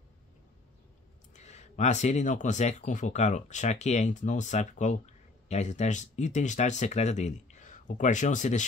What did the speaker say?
Mas ele não consegue convocá-lo, já que ainda não sabe qual é a identidade secreta dele. O Guardião Celestial.